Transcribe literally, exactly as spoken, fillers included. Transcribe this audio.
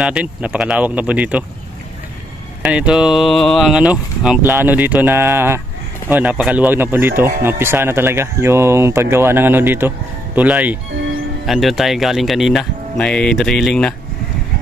Natin, napakalawak na po dito. Yan, ito ang ano, ang plano dito na oh, napakaluwag na po dito. Nampisa na talaga yung paggawa ng ano dito, tulay. Andun tayo galing kanina, may drilling na.